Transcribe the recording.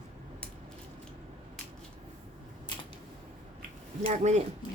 ยากไหมเนี่ย